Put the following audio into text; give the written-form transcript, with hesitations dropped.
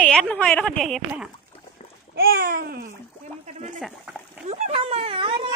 ইয়াত নহয়, এইডোখৰত দিয়া, এইফালে আহা। দেখিছা?